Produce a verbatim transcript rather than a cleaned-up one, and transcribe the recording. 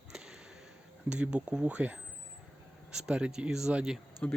Дві боковухи спереді і ззаді.